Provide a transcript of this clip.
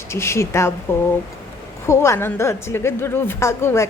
সীতাভোগ, খুব আনন্দ হচ্ছিলো, কিন্তু রূপা খুব।